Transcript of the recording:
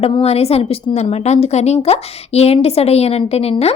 అనేసి అనిపిస్తుంది అనమాట. అందుకని ఇంకా ఏం డిసైడ్ అయ్యానంటే నిన్న.